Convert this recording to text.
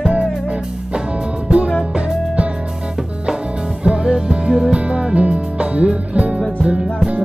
Fortuna te, cuore che rimane, perché invece l'altra.